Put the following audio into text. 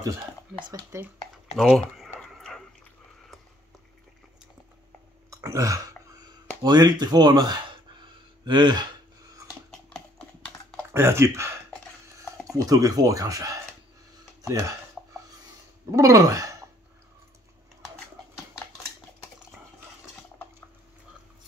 Jag är svettig. Ja. Ja, det är lite kvar, men det är typ två tuggor kvar kanske. Tre.